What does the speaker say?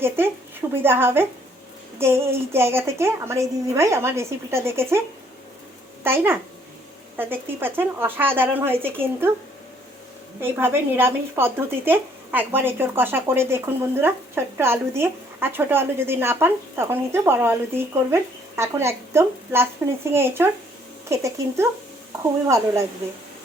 যেতে সুবিধা হবে যে এই জায়গা থেকে আমার এই দিদিভাই আমার রেসিপিটা দেখেছে, তাই না? তা দেখতেই পাচ্ছেন অসাধারণ হয়েছে কিন্তু। এইভাবে নিরামিষ পদ্ধতিতে একবার এঁচোড় কষা করে দেখুন বন্ধুরা, ছোট্ট আলু দিয়ে। আর ছোটো আলু যদি না পান তখন কিন্তু বড় আলু দিয়েই করবেন। এখন একদম লাস্ট ফিনিশিংয়ে এঁচোড় খেতে কিন্তু খুবই ভালো লাগবে।